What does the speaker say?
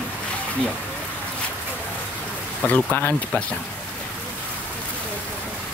Ini ya. Perlukaan dipasang.